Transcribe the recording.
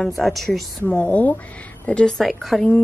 Are too small. They're just like cutting